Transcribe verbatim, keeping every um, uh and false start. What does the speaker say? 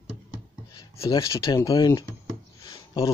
For the extra ten pounds,